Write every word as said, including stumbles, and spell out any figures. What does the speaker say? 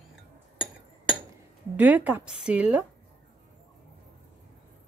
Deux capsules.